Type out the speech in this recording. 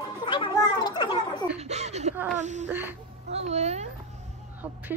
아, 안 돼. 아, 왜? 하필.